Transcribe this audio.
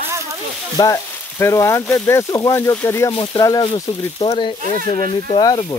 Va, pero antes de eso, Juan, yo quería mostrarle a los suscriptores ese bonito árbol.